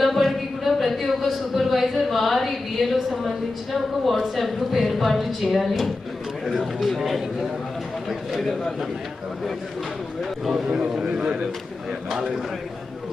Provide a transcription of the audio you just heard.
ఉన్నప్పటికీ కూడా ప్రతి ఒక్క సూపర్వైజర్ వారి బిఎల్ఓ సంబంధించిన ఒక వాట్సాప్ గ్రూప్ ఏర్పాటు చేయాలి.